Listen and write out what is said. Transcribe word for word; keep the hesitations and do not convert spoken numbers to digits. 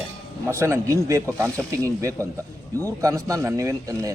Master, ನಂಗೆ ಹಿಂಗೆ ಬೇಕು, ಕಾನ್ಸೆಪ್ಟಿಂಗ್ ಹಿಂಗೆ ಬೇಕು ಅಂತ. ಇವ್ರ ಕನಸನ್ನ ನನ್ನ.